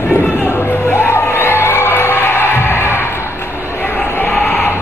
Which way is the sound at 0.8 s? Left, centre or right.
Left.